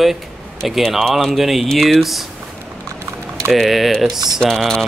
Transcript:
Again, all I'm gonna use is some